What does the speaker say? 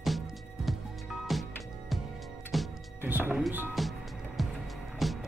Two screws.